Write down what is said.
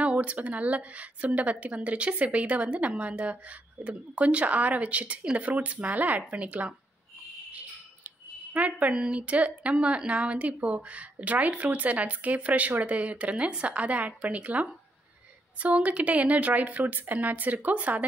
Oats வந்து நல்லா சுண்டை வற்றி வந்துருச்சு. ஸோ இப்போ இதை வந்து நம்ம அந்த இது கொஞ்சம் ஆற வச்சுட்டு இந்த ஃப்ரூட்ஸ் மேலே ஆட் பண்ணிக்கலாம். ஆட் பண்ணிவிட்டு நான் வந்து இப்போது dried fruits and nuts Cape ஃப்ரெஷ்ஷோடது எடுத்திருந்தேன். ஸோ அதை ஆட் பண்ணிக்கலாம். ஸோ உங்ககிட்ட என்ன dried fruits and nuts இருக்கோ ஸோ அதை